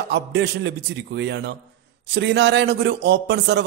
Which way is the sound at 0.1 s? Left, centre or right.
Right.